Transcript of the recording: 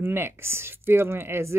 Next, feeling as